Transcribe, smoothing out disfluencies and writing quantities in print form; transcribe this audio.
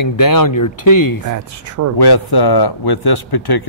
Down your teeth. That's true. With this particular.